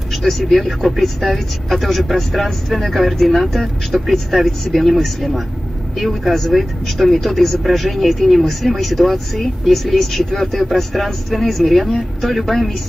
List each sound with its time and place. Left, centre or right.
0.1 s speech: centre